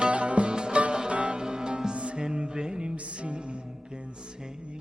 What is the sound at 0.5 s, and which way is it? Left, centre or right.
Music, right.